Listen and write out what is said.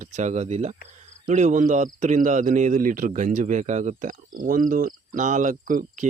ಖರ್ಚಾಗೋದಿಲ್ಲ. ನೋಡಿ, ಒಂದು 10ರಿಂದ 15 ಲೀಟ್ರ್ ಗಂಜಿ ಬೇಕಾಗುತ್ತೆ. ಒಂದು 4 ಕೆ.